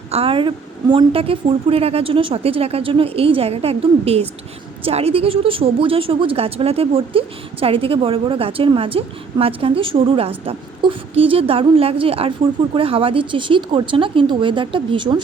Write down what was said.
আর মনটাকে ফুরফুরে রাখার জন্য, সতেজ রাখার জন্য এই জায়গাটা একদম বেস্ট। চারিদিকে শুধু সবুজ আর সবুজ গাছপালাতে ভর্তি, চারিদিকে বড় বড় গাছের মাঝে মাঝখান দিয়ে সরু রাস্তা। উফ, কী যে দারুণ লাগছে! আর ফুরফুর করে হাওয়া দিচ্ছে, শীত করছে না, কিন্তু ওয়েদারটা ভীষণ।